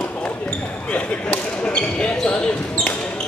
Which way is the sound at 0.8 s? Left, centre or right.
Left.